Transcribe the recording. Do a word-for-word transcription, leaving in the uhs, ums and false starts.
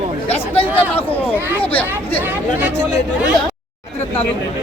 Best అయితే నాకు భయ్యా ఇదే. రత్నాలు.